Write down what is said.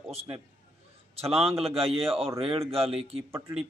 उसने छलांग लगाई है और रेल गाड़ी की पटड़ी।